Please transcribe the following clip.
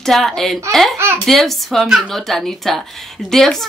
And Dave's family, not Anita. Dave's.